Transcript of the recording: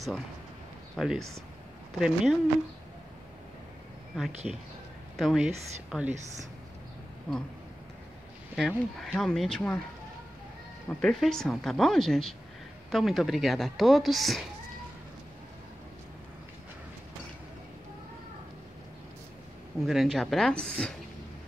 Ó. Olha isso. Tremendo. Aqui. Então, esse, olha isso. Ó. É realmente uma perfeição, tá bom, gente? Então, muito obrigada a todos. Um grande abraço.